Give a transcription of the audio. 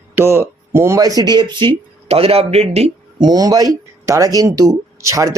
তো Mumbai city FC, তাদের update দিই। মুম্বাই তারা কিন্তু ছাড়তে।